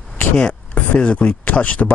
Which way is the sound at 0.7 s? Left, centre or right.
Left.